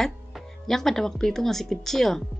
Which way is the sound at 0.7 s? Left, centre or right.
Centre.